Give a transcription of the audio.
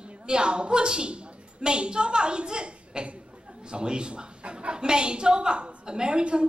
了不起，美洲豹一只。哎，什么意思啊？美洲豹，American。